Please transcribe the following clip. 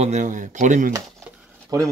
같네요. 예, 버리면.